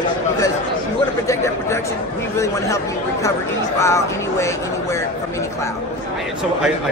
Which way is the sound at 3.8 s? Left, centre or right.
Centre.